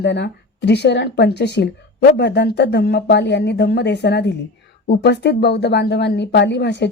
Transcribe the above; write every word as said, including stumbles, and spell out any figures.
वंदना, त्रिशरण पंचशील व भदंत धम्मपाल यांनी धम्मदेसना दिली. उपस्थित बौद्ध बांधवांनी पाली भाषेच्या.